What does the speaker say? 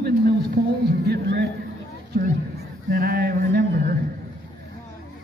Those poles and getting ready than I remember.